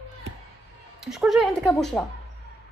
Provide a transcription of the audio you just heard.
شكون جاي عندك بشرى؟